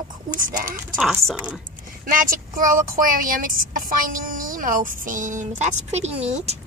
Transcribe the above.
How cool is that? Awesome. Magic Grow Aquarium. It's a Finding Nemo theme. That's pretty neat.